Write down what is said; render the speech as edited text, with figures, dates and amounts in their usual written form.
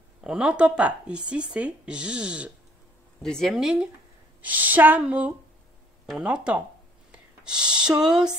On n'entend pas. Ici, c'est J. Deuxième ligne, chameau. On entend. Chaussette.